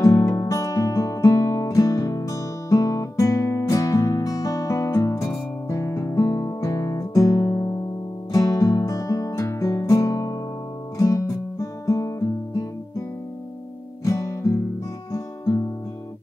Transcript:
(no speech)